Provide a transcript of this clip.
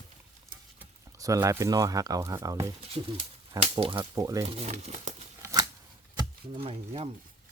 ส่วนหลายเป็นนอหักเอาหักเอาเลย หักโปะหักโปะเลย มันใหม่ย่ำ